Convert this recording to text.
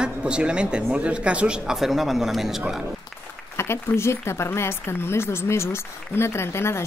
Possiblement, en molts dels casos, a fer un abandonament escolar. Aquest projecte ha permès que en només 2 mesos una trentena de